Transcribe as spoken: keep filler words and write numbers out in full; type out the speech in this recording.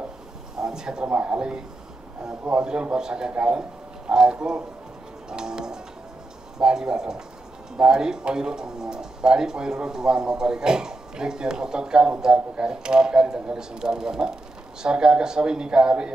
क्षेत्रमा हालैको अविरल वर्षाका कारण आएको बाढीबाट बाढी पहिरो बाढी पहिरो र डुबानमा परेका व्यक्तिहरूको तत्काल उद्धारको कार्य प्रभावकारी ढङ्गले सञ्चालन गर्न सरकारका सबै निकायहरू।